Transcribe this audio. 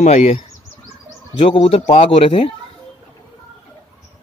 आई है जो कबूतर पाक हो रहे थे।